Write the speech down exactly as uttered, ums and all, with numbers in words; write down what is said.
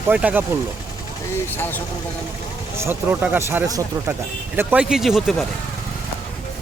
কয় টাকা পড়লো? এই সাড়ে সতেরো টাকার মতো। সতেরো টাকা, সাড়ে সতেরো টাকা। এটা কয় কেজি হতে পারে?